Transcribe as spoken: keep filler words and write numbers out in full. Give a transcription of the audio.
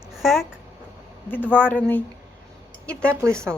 Хек відварений і теплий салат.